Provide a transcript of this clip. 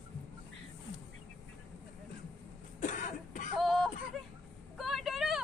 ओ, गोंडुरु।